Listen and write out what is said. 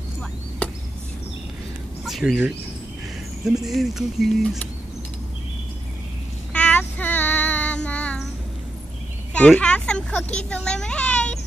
What? Let's hear your lemonade and cookies. Have some. What? Have some cookies and lemonade.